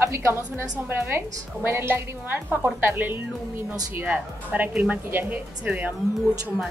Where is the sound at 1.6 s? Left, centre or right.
Right.